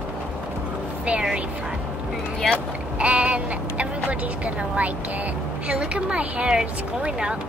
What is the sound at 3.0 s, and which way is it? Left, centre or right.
Speech, right.